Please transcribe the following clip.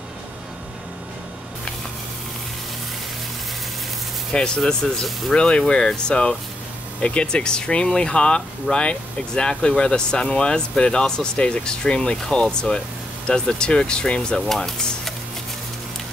Okay, so this is really weird. So it gets extremely hot right exactly where the sun was, but it also stays extremely cold, so it does the two extremes at once.